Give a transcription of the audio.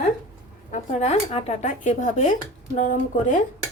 আপনারা আটাটা এভাবে নরম করে।